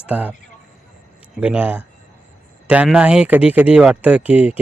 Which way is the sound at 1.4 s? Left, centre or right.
Centre.